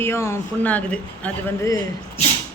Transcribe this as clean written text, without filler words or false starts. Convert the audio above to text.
புண்ணாகுது. அது வந்து.